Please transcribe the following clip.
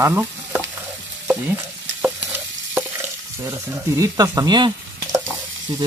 ¿Sí? Hacer así en tiritas también. Sí, de